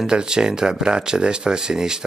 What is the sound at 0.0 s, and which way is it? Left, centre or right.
Speech, centre.